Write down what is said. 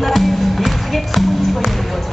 나라의 대차게 파문지고.